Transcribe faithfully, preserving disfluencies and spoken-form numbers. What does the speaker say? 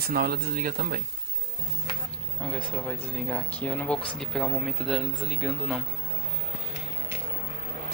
Sinal, ela desliga também. Vamos ver se ela vai desligar aqui. Eu não vou conseguir pegar o momento dela desligando, não.